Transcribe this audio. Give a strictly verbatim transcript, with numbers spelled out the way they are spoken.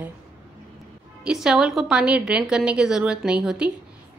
इस चावल को पानी ड्रेन करने की ज़रूरत नहीं होती।